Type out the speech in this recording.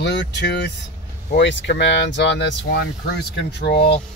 Bluetooth voice commands on this one, cruise control.